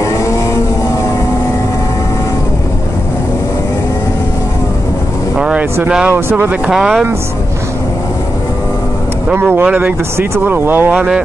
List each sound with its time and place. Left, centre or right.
5.4 s vehicle: centre
6.0 s speech: right
6.7 s speech: centre
9.3 s speech: right
10.1 s speech: right